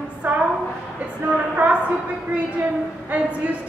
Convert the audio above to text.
Song. It's known across Yupik region and it's used